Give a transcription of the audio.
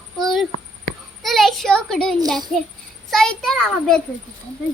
ತುಲೆ ಶೋಕುಡು ಉಂಡತೆ. So ಇತ್ತೆ ನಮ್ಮ ಬೇತೆ.